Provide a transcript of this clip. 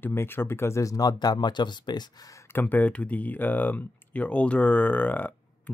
To make sure, because there's not that much of space compared to the your older.